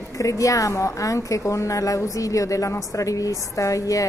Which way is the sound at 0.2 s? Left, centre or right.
Left.